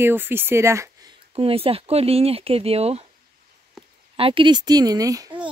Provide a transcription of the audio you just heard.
Eu fiz será com essas colinhas que deu a Cristine, né?